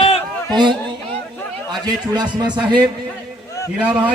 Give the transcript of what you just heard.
તો આજે ચુડાસમા સાહેબ, હીરાભાઈ.